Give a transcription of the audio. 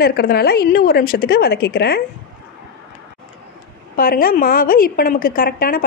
இருக்கிறதுனால இன்னும் ஒரு நிமிஷத்துக்கு வதக்கிக்கிறேன். பாருங்கள், மாவு இப்போ நமக்கு கரெக்டான